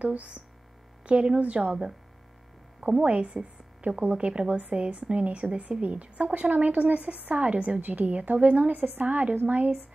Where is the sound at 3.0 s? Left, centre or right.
Right.